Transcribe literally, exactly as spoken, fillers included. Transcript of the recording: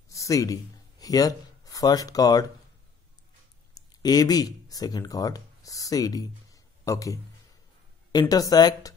C D. Here first chord A B, second chord C D. Okay. Intersect.